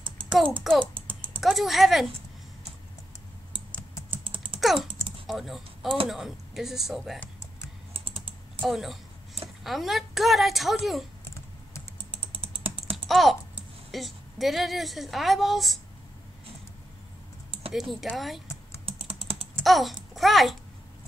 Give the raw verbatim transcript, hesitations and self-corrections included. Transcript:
Go, go, go to heaven. Go. Oh no, oh no, I'm, this is so bad. Oh no, I'm not good, I told you. Oh, is, did it is his eyeballs? Did he die? Oh, cry.